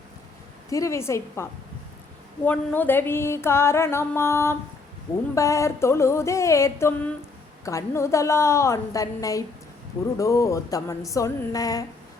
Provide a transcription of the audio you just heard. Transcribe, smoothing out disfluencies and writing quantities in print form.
திருவிசைப்பா. ஒன்னுதவி காரணமாம் உம்பர் தொழுதேத்தும் கண்ணுதலான் தன்னை புருடோத்தமன் சொன்ன.